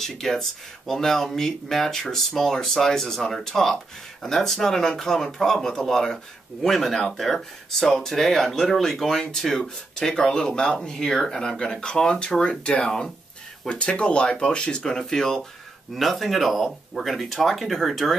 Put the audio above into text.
She gets will now match her smaller sizes on her top. And that's not an uncommon problem with a lot of women out there. So today I'm literally going to take our little mountain here and I'm going to contour it down with TickleLipo. She's going to feel nothing at all. We're going to be talking to her during